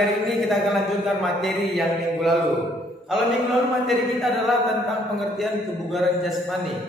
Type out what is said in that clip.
Hari ini kita akan lanjutkan materi yang minggu lalu. Kalau minggu lalu materi kita adalah tentang pengertian kebugaran jasmani.